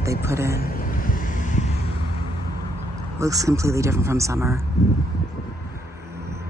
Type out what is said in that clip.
They put in. Looks completely different from summer.